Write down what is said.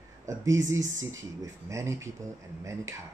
A busy city with many people and many cars.